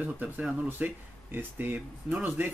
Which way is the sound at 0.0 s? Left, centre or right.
Right.